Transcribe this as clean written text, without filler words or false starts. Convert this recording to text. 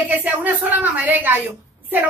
Que sea una sola mamá de gallo. Se lo